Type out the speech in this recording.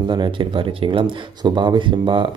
தான் நடிச்சிருப்பார் வச்சுங்களா. So Bobby Simba.